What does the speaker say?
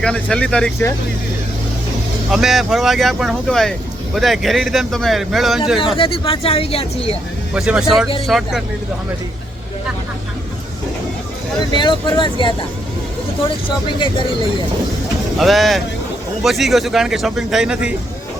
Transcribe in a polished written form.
છેલ્લી તારીખ છે. અમે ફરવા ગયા, પણ શું કહેવાય, બધા ઘેરી લીધા ને તમે મેળો એન્જોય. અડધેથી પાછા આવી ગયા છીએ. પછી અમે શોર્ટકટ લઈ લીધો સામેથી. અમે મેળો ફરવા જ ગયા હતા, તો થોડીક શોપિંગ કરી લઈએ. હવે હું બચી ગયો છું, કારણ કે શોપિંગ થઈ નથી.